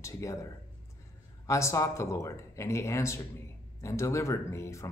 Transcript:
Together. I sought the Lord, and he answered me, and delivered me from